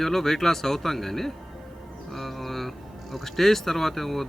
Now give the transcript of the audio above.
Weight loss అవుతాం కానీ ఒక స్టేజ్ తర్వాత ఏమవుద్దంటే.